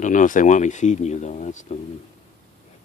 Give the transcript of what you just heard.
I don't know if they want me feeding you, though. That's the only.